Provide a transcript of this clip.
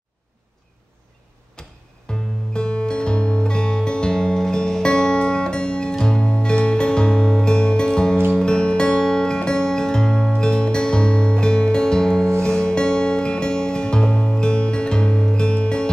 (no speech)